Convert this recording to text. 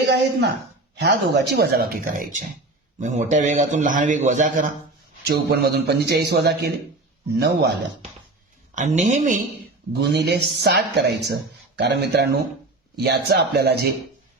आहेत ना, ह्या दोघांची वजाबाकी करायची आहे. मग मोठ्या वेगातून लहान वेग वजा करा. 54 मधून 45 वजा केले, 9 आलं. आणि नेहमी गुणिले 60 करायचं, कारण मित्रांनो, याचं आपल्याला जे